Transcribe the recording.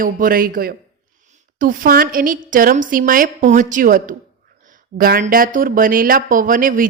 ઊભો રહી ગયો. તુફાન એની ચરમસીમાએ પહોંચ્યું હતું. ગાંડાતુર બનેલા પવને.